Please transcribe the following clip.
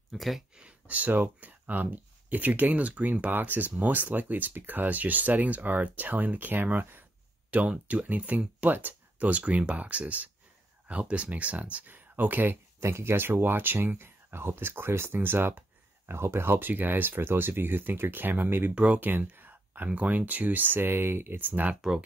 Okay, so if you're getting those green boxes, most likely it's because your settings are telling the camera, don't do anything but those green boxes. I hope this makes sense. Okay, thank you guys for watching. I hope this clears things up. I hope it helps you guys. For those of you who think your camera may be broken, I'm going to say it's not broken.